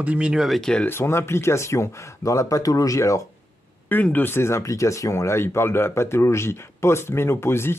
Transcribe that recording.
Diminue avec elle. Son implication dans la pathologie, alors une de ses implications, là il parle de la pathologie post-ménopausique.